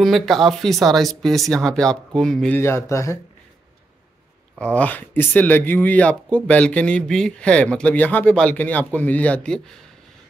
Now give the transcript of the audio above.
में काफ़ी सारा स्पेस यहाँ पे आपको मिल जाता है। इससे लगी हुई आपको बालकनी भी है, मतलब यहाँ पे बालकनी आपको मिल जाती है।